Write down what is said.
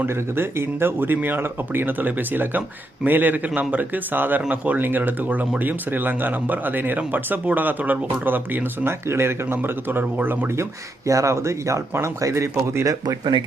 கொண்டிருக்குது. இந்த உரிமையாளர் அப்படின்னு தொலைபேசி இலக்கம் மேலே இருக்கிற நம்பருக்கு சாதாரண கோல் நீங்கள் எடுத்துக்கொள்ள முடியும், ஸ்ரீலங்கா நம்பர். அதே நேரம் வாட்ஸ்அப் ஊடாக தொடர்பு கொள்வது அப்படின்னு சொன்னால் கீழே இருக்கிற நம்பருக்கு தொடர்பு கொள்ள முடியும். யாராவது யாழ்ப்பாணம் கைதடி பகுதியில் விற்பனைக்கு